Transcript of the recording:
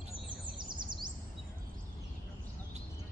(no speech)